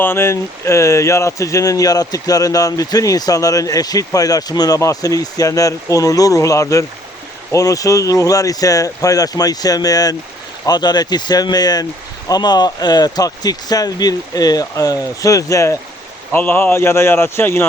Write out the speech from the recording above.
Doğanın, yaratıcının yarattıklarından bütün insanların eşit paylaşımlamasını isteyenler onurlu ruhlardır. Onursuz ruhlar ise paylaşmayı sevmeyen, adaleti sevmeyen ama taktiksel bir sözle Allah'a ya da yaratıcıya inan.